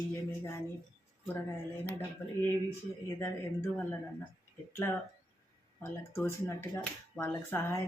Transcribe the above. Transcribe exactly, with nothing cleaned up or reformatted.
బియ్యమే కానీ, కూరగాయలైనా, డబ్బులు, ఏ విషయం ఏదా ఎందువల్లనన్నా ఎట్లా వాళ్ళకి తోచినట్టుగా వాళ్ళకి సహాయం.